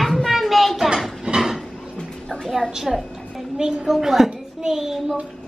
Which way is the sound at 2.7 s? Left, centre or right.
Centre.